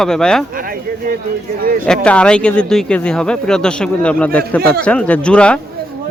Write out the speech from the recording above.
হবে ভাইয়া? একটা 2.5 কেজি 2 কেজি হবে। প্রিয় দর্শক বিন্দু, আপনারা দেখতে পাচ্ছেন যে জোড়া।